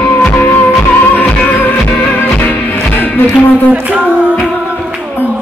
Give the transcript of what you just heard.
Mais comment t'attends?